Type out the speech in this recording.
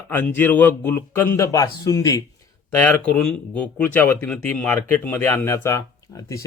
अंजीर व गुलकंद बासुंदी तयार करून गोकुळच्या वतीनं ती मार्केटमध्ये आणण्याचा अतिशय.